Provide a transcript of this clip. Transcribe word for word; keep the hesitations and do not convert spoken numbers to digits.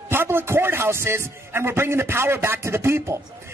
Public courthouses, and we're bringing the power back to the people.